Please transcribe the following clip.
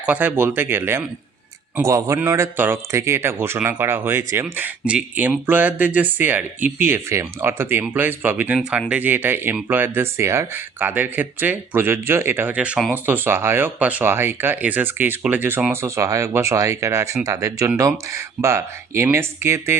কথায় বলতে গেলে গভর্নরের তরফ থেকে এটা ঘোষণা করা হয়েছে যে এমপ্লয়ারদের যে শেয়ার ইপিএফে, অর্থাৎ এমপ্লয়িজ প্রভিডেন্ট ফান্ডে যে এটা এমপ্লয়ারদের শেয়ার কাদের ক্ষেত্রে প্রযোজ্য, এটা হচ্ছে সমস্ত সহায়ক বা সহায়িকা, এসএসকে স্কুলে যে সমস্ত সহায়ক বা সহায়িকারা আছেন তাদের জন্য, বা এমএসকেতে।